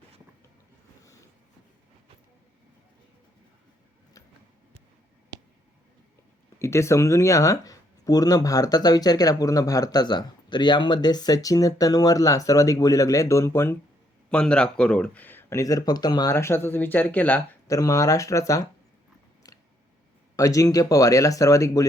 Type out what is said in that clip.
इथे समजून घ्या, हा पूर्ण भारताचा विचार केला, पूर्ण भारताचा, तर यामध्ये सचिन तन्वरला सर्वाधिक बोली लागली आहे 2.15 करोड. आणि जर फक्त महाराष्ट्राचाच विचार केला तर महाराष्ट्राचा अजिंक्य पवार याला सर्वाधिक बोली.